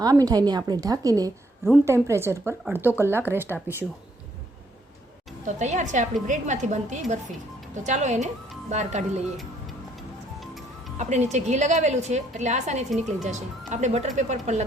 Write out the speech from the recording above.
આ મીઠાઈને આપણે ઢાંકીને રૂમ ટેમ્પરેચર પર અડધો કલાક રેસ્ટ આપીશું. તો તૈયાર છે આપણી બ્રેડમાંથી બનતી બરફી. તો ચાલો એને બહાર કાઢી લઈએ. આપણે નીચે ઘી લગાવેલું છે એટલે આસાનીથી નીકળી જશે. આપણે બટર પેપર પણ.